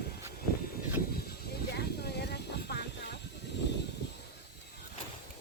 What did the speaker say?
এই দেখো, এর একটা পান্তা আছে।